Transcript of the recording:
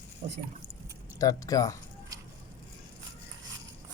টাটকা।